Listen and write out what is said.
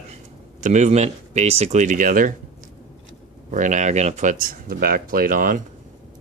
The movement basically together. We're now going to put the back plate on.